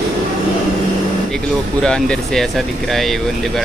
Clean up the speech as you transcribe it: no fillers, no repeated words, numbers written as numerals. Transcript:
देख लो पूरा अंदर से ऐसा दिख रहा है वंदे भारत।